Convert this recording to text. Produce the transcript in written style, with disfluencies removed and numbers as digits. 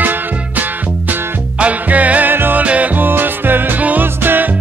Al que no le guste el guste,